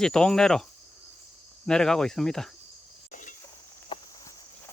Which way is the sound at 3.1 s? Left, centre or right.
Left.